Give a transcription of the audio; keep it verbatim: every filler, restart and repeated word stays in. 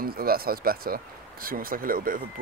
That side's better. It's almost like a little bit of a